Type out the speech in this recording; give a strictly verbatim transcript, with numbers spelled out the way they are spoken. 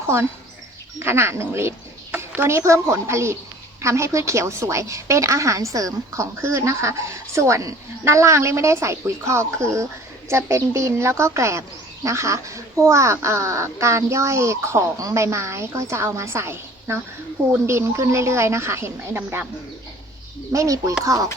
คน ขนาด หนึ่ง ลิตร ตัวนี้เพิ่มผลผลิตทำให้พืชเขียวสวย เป็นอาหารเสริมของพืชนะคะ ส่วนด้านล่างเล็กไม่ได้ใส่ปุ๋ยคอกคือจะเป็นดินแล้วก็แกลบนะคะ พวกการย่อยของใบไม้ก็จะเอามาใส่เนาะพูนดินขึ้นเรื่อยๆนะคะ เห็นไหมดำๆไม่มีปุ๋ยคอก